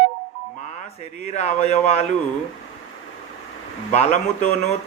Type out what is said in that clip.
మా శరీర అవయవాలు బలముతోనూ.